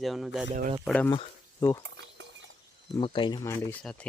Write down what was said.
જવાનું દાદાવાળા પડામાં. જો મકાઈના માંડવી સાથે.